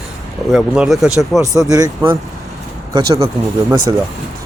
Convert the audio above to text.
Ya bunlarda kaçak varsa direktmen kaçak akım oluyor mesela.